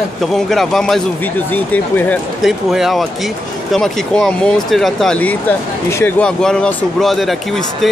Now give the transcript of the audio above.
Então vamos gravar mais um videozinho em tempo real aqui. Estamos aqui com a Monster, a Thalita, e chegou agora o nosso brother aqui, o